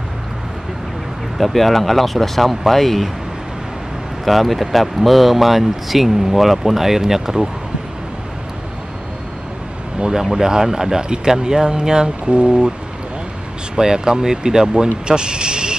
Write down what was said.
Tapi alang-alang sudah sampai. Kami tetap memancing walaupun airnya keruh. Mudah-mudahan ada ikan yang nyangkut supaya kami tidak boncos.